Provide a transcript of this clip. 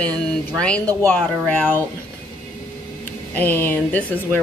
And drain the water out. And this is where